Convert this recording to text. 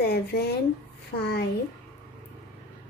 75।